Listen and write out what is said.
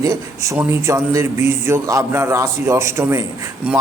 শনি চন্দ্রের বীজযোগ আপনার রাশির অষ্টমে।